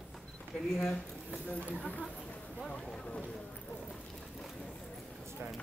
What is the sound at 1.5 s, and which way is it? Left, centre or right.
Speech, left.